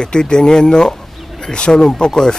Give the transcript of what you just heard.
Estoy teniendo el sol un poco de